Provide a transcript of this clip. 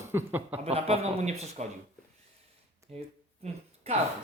Aby na pewno mu nie przeszkodził. Karol.